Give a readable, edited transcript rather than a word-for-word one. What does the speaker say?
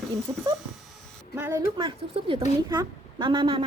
กินซุปซุป มาเลยลูกมาซุปซุปอยู่ตรงนี้ครับ มามามามา